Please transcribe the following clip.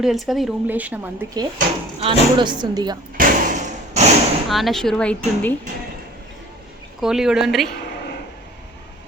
తెలుసు కదా, ఈ రూమ్లో వేసినాం, అందుకే ఆన కూడా వస్తుంది. ఇక ఆన షురువు అవుతుంది. కోలి చూడండి.